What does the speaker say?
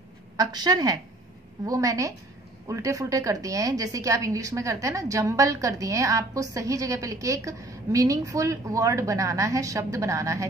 अक्षर हैं वो मैंने उल्टे फुल्टे कर दिए हैं, जैसे कि आप इंग्लिश में करते हैं ना, जंबल कर दिए हैं। आपको सही जगह पे लिख के एक मीनिंगफुल वर्ड बनाना है, शब्द बनाना है।